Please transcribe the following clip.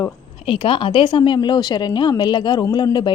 ఇక అదే సమయంలో శరణ్య మెల్లగా రూమ్లో నుండి.